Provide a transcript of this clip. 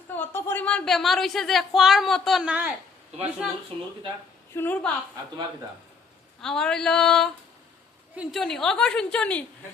তো অত পরিমাণ বেমার হইছে যে খোয়ার মতো নাই। তোমার শুনুর কিতা? শুনুর বাপ। আর তোমার কিতা? আমার হইল শুনছনি, ও গো শুনছনি।